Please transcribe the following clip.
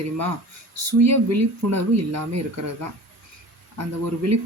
தெரியுமா? சுய விழிப்புணர்வு இல்லாமல் இருக்கிறது தான். அந்த ஒரு.